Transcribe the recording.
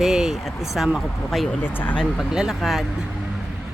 Bay at isama ko po kayo ulit sa aking paglalakad.